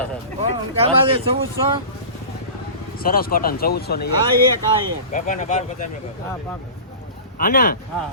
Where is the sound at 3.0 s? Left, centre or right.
Left.